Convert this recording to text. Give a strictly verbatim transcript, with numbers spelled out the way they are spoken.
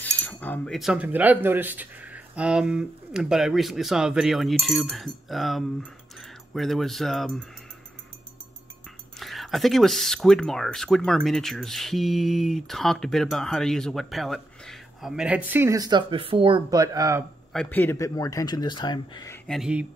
Um, it's something that I've noticed, um, but I recently saw a video on YouTube um, where there was, um, I think it was Squidmar, Squidmar Miniatures. He talked a bit about how to use a wet palette. Um, and I had seen his stuff before, but uh, I paid a bit more attention this time, and he